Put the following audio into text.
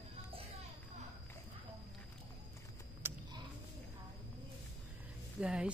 Guys.